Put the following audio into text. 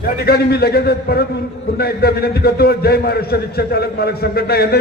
या ठिकाणी मी लगेचच परत पुन्हा एकदा विनंती करतो, जय महाराष्ट्र रिक्षा चालक मालक संघटना यांना.